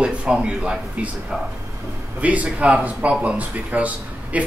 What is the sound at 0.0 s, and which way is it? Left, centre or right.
Speech, centre.